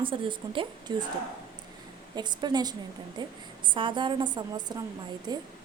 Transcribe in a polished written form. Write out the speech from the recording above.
Answer చూసుకుంటే Tuesday. Explanation ఏంటంటే సాధారణ సంవత్సరం అయితే.